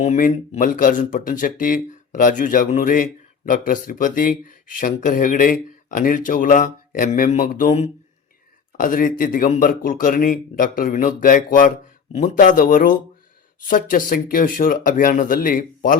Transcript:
Momin, Mallikarjun Pattanashetti, Raju Jaganure, doctor Shripati, Shankar Hegde, Anil Chougala, MM Magdum, ಅದೇ ರೀತಿ Digambar Kulkarni, doctor Vinod Gaikwad ಮುಂತಾದವರು ಸ್ವಚ್ಛ ಸಂಕೇಶ್ವರ ಅಭಿಯಾನದಲ್ಲಿ.